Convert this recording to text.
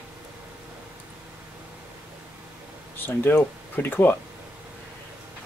Same deal, pretty quiet.